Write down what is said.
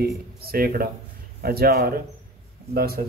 सैकड़ा, हजार, 10,000।